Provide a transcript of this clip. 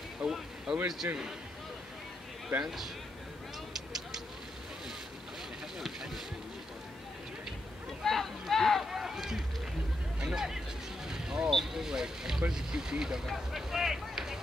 Oh, where's Jimmy? Bench? I know. Oh, I was like, of course the QB, dumbass.